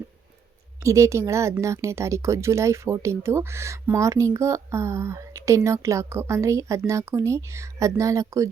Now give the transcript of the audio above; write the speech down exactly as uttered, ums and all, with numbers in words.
ಇದೇ ತಿಂಗಳ ಹದಿನಾಲ್ಕನೇ ತಾರೀಕು, July fourteenth morning ten o'clock, ಅಂದರೆ ಹದಿನಾಲ್ಕನೇ ಹದಿನಾಲ್ಕು.